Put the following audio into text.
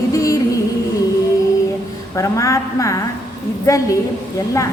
ಇದಿರಿ. ಪರಮಾತ್ಮ ಇದ್ದಲ್ಲಿ ಎಲ್ಲ.